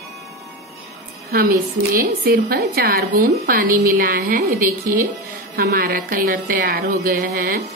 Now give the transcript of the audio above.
हम इसमें सिर्फ 4 बूंद पानी मिलाए हैं। ये देखिए हमारा कलर तैयार हो गया है।